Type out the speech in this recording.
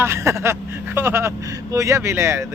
ကိုရက်ပေးလဲ။